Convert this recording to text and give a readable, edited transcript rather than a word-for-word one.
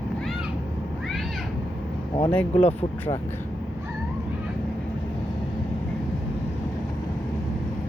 অনেকগুলো food truck.